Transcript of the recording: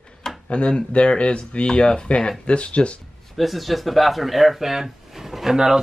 And then there is the fan. This is just the bathroom air fan, and that'll